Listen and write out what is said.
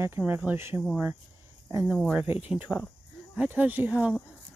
American Revolutionary War and the War of 1812. That tells you how